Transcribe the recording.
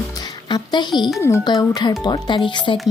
আবতাহি নৌকায় ওঠার পর তার এক্সাইটমেন্ট।